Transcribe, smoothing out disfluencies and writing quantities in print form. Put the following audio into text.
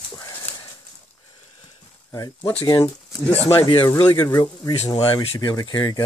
All right, once again, this might be a really good reason why we should be able to carry guns.